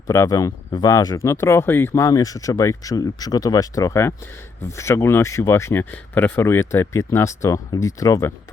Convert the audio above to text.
Uprawę warzyw. No trochę ich mam, jeszcze trzeba ich przygotować trochę. W szczególności właśnie preferuję te 15-litrowe.